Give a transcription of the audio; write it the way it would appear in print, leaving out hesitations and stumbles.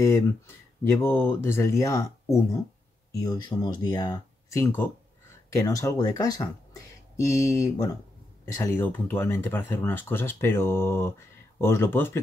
Llevo desde el día 1, y hoy somos día 5, que no salgo de casa. Y bueno, he salido puntualmente para hacer unas cosas, pero os lo puedo explicar.